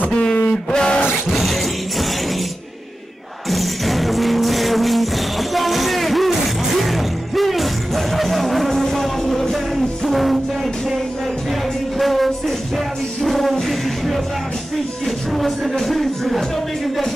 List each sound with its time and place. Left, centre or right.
0.1 s a sound: left
1.3 s music: centre
3.4 s music: centre
12.0 s music: centre